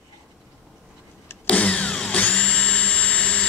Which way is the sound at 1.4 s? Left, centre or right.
Centre.